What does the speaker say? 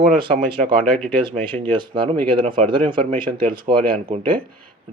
ఓనర్కి సంబంధించిన contact details mention చేస్తున్నాను. మీకు ఏదైనా ఫర్దర్ ఇన్ఫర్మేషన్ తెలుసుకోవాలి అనుకుంటే.